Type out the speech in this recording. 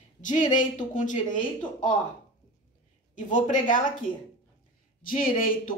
Direito com direito, ó. E vou pregá-la aqui. Direito